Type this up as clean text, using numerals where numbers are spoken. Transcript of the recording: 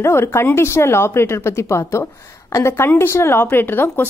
ஒரு conditional operator பத்தி பார்த்தோம். அந்த கண்டிஷனல் ஆப்ரேட்டர் தான்.